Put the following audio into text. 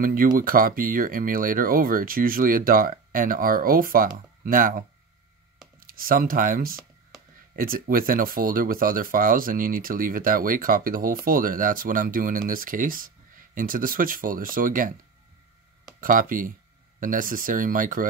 You would copy your emulator over. It's usually a .nro file. Now, sometimes it's within a folder with other files and you need to leave it that way. Copy the whole folder. That's what I'm doing in this case, into the Switch folder. So again, copy the necessary micro